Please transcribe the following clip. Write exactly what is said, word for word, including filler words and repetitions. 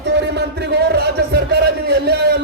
ಉಸ್ತುವಾರಿ ಮಂತ್ರಿಗಳು, ರಾಜ್ಯ ಸರ್ಕಾರ, ನೀವು ಎಲ್ಲೇ.